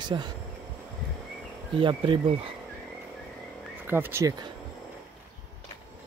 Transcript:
Я прибыл в ковчег.